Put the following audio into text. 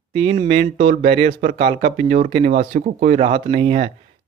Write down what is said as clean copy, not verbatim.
3 main toll barriers पर कालका पिंजौर के निवासियों को कोई राहत नहीं है।